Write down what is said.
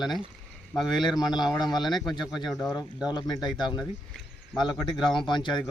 వల్లనే మాకు వేలేరు మండలం అవ్వడం వల్లనే కొంచెం కొంచెం డెవలప్మెంట్ అవుతా ఉన్నది. మళ్ళీ ఒకటి గ్రామ పంచాయతీ.